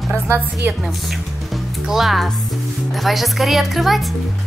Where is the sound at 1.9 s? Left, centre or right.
Centre.